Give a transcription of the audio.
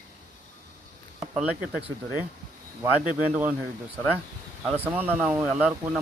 ಪಲ್ಲಕ್ಕಿ ತೆಗ್ಸಿದ್ದು ರೀ, ವಾದ್ಯ ಬೇಂದುಗಳನ್ನು ಹೇಳಿದ್ದೆವು ಸರ. ಅದ್ರ ಸಂಬಂಧ ನಾವು ಎಲ್ಲರೂ ಕೂಡ.